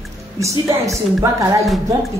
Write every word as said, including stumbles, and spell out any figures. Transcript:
You see that in Bakara, you born.